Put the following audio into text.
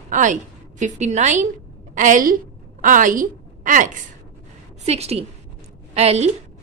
I, 59 L I X, 60 L।